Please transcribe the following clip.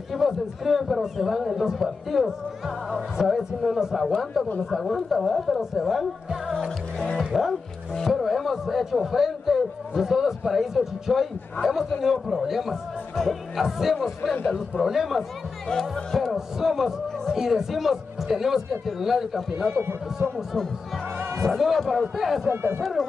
Equipos se inscriben, pero se van en dos partidos. ¿Sabes si no nos aguanta o nos aguanta, ¿verdad? Pero se van, ¿verdad? Pero hemos hecho frente, nosotros Paraíso Chichoy, hemos tenido problemas. Hacemos frente a los problemas, pero somos y decimos, tenemos que terminar el campeonato porque somos. Saludos para ustedes, el tercer lugar.